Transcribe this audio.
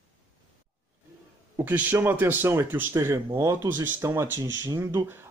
O que chama a atenção é que os terremotos estão atingindo